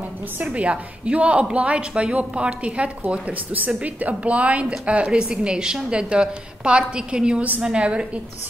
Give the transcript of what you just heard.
In Serbia, you are obliged by your party headquarters to submit a blind resignation that the party can use whenever it